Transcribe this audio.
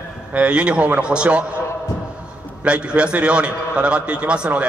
ユニフォームの星を来季増やせるように戦っていきますので。